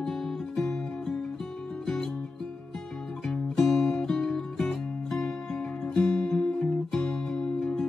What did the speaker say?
(no speech)